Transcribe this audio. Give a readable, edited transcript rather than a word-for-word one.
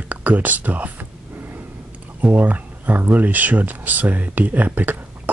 Good stuff. Or I really should say the epic.